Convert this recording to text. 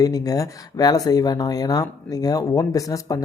நீங்கள் வேலை செய்ய வேணாம். ஏன்னா நீங்கள் ஓன் பிஸ்னஸ் பண்ண.